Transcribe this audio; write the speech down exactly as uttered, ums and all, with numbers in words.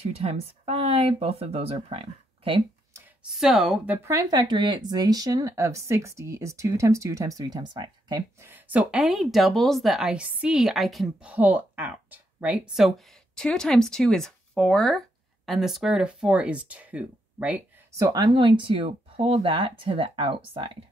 two times five, both of those are prime, okay? So the prime factorization of sixty is two times two times three times five, okay? So any doubles that I see, I can pull out, right? So two times two is four, and the square root of four is two, right? So I'm going to pull that to the outside.